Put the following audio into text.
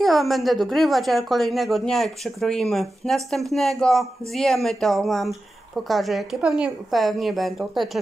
Ja wam będę dogrywać, ale kolejnego dnia, jak przekroimy następnego, zjemy, to wam pokażę, jakie pewnie będą te.